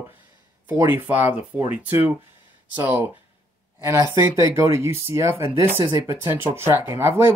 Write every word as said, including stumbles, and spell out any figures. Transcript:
forty-five to forty-two. So, and I think they go to U C F, and this is a potential trap game. I've labeled